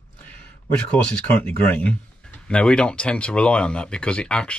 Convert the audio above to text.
which of course is currently green. Now we don't tend to rely on that because it actually